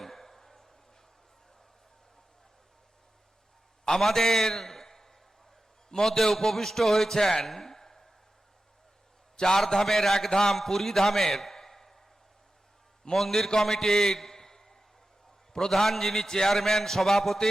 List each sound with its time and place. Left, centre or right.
0.0 s a sound: centre
3.8 s a man's voice: centre
6.1 s a man's voice: centre
9.4 s a man's voice: centre
13.1 s a man's voice: centre
15.7 s a man's voice: centre